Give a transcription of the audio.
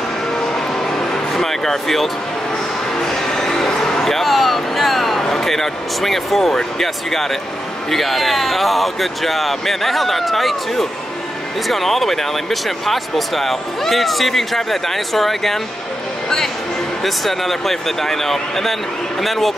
Come on, Garfield. Yep. Oh, no. Okay, now swing it forward. Yes, you got it. You got it. Oh, good job. Man, that held on tight, too. He's going all the way down, like Mission Impossible style. Can you see if you can try for that dinosaur again? Okay. This is another play for the dino. And then we'll